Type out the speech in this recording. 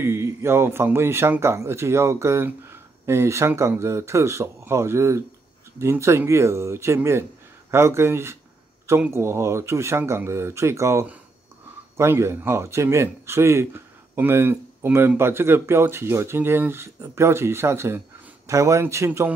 要访问香港，而且要跟香港的特首哈，就是林郑月娥见面，还要跟中国哈驻香港的最高官员哈见面，所以我们把这个标题哦，今天标题下成台湾亲中。